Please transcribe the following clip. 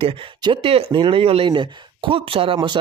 તે જે તે નિર્ણયો લઈને ખૂબ સારામાં.